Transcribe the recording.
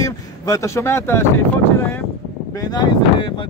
ואתה שומע את השאיפות שלהם, בעיניי זה מדהים.